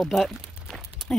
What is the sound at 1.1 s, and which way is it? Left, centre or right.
Speech, centre.